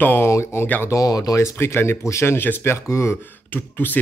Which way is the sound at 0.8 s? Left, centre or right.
Left.